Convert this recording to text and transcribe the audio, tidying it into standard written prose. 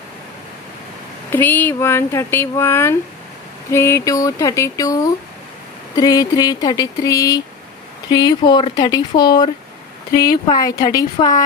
3 1 31, 3 2 32, 3 3 33, 3 4 34, 3 5 35.